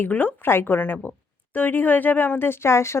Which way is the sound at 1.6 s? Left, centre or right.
Left.